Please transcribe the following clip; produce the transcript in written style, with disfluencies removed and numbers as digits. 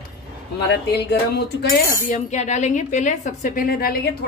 हमारा तेल गरम हो चुका है। अभी हम क्या डालेंगे, पहले सबसे पहले डालेंगे थोड़ा।